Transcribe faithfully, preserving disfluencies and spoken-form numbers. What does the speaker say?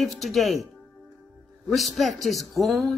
Today, respect is gone.